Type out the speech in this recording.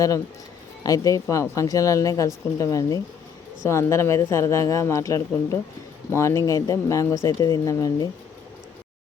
అందరం అయితే ఫంక్షన్లలోనే కలుసుకుంటామండి. సో అందరం అయితే సరదాగా మాట్లాడుకుంటూ మార్నింగ్ అయితే మ్యాంగోస్ అయితే తిన్నామండి.